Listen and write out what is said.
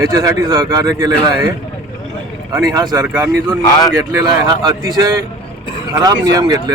याच्यासाठी सहकार्य केलेलं आहे आणि हा सरकारने जो नियम घेतलेला आहे, हा अतिशय खराब नियम घेतलेला.